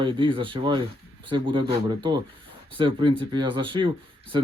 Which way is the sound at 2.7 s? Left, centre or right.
Centre.